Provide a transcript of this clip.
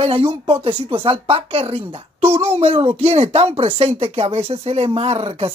Y un potecito de sal pa' que rinda. Tu número lo tiene tan presente que a veces se le marca.